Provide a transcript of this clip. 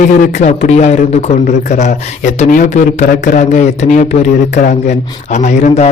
அநேகருக்கு அப்படியா இருந்து கொண்டிருக்கிறார். எத்தனையோ பேர் பிறக்கிறாங்க, எத்தனையோ பேர் இருக்கிறாங்க. ஆனா இருந்தாலும்